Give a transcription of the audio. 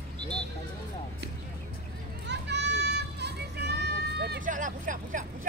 Ya, tak ada. Push up lah, push up, push up, push.